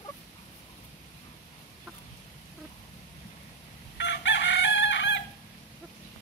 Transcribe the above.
(no speech)